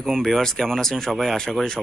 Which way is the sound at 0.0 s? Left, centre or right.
Centre.